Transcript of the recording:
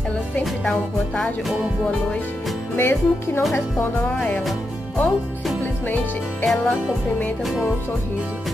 Ela sempre dá uma boa tarde ou uma boa noite, mesmo que não respondam a ela. Ou simplesmente ela cumprimenta com um sorriso.